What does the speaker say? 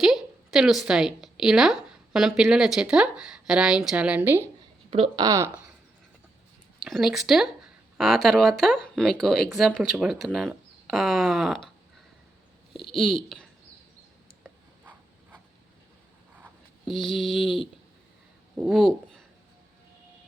తెలుస్తాయి. ఇలా మనం పిల్లల చేత రాయించాలండి. ఇప్పుడు ఆ, నెక్స్ట్ ఆ తర్వాత మీకు ఎగ్జాంపుల్ చూపెడుతున్నాను. ఆ, ఈ, ఈ, ఉ.